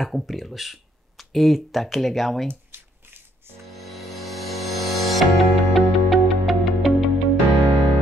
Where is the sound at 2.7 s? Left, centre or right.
Right.